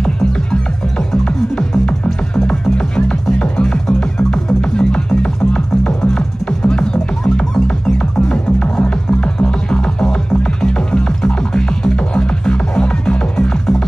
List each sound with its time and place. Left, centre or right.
0.0 s music: left